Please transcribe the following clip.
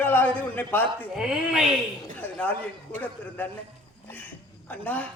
ஆகுது உன்னை பார்த்து. உண்மை. அதனால் என் கூட பிறந்த அண்ணன் அண்ணா.